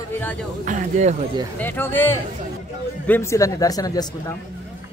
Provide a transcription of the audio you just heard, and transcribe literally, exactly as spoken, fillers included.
జయ హో జయ. భీమశిలని దర్శనం చేసుకుందాం.